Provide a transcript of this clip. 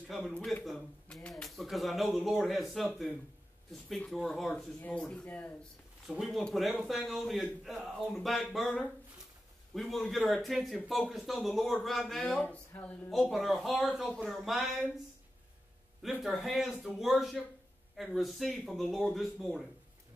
Coming with them. Yes. Because I know the Lord has something to speak to our hearts this morning. Yes, He does. So we want to put everything on the back burner. We want to get our attention focused on the Lord right now. Yes, hallelujah. Open our hearts, open our minds, lift our hands to worship and receive from the Lord this morning.